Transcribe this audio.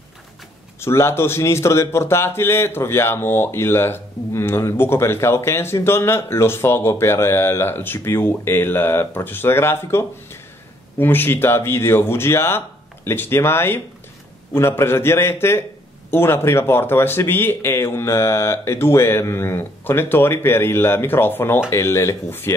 Sul lato sinistro del portatile troviamo il buco per il cavo Kensington, lo sfogo per la CPU e il processore grafico, un'uscita video VGA, l'HDMI, una presa di rete, una prima porta USB e due connettori per il microfono e le cuffie.